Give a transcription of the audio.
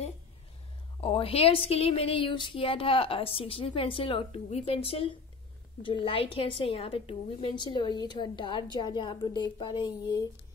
और हेयर्स के लिए मैंने यूज़ किया था 6B pencil और 2B pencil. जो लाइट हेयर्स है यहाँ पे 2B pencil और ये थोड़ा डार्क जहाँ जहाँ आप लोग देख पा रहे हैं ये।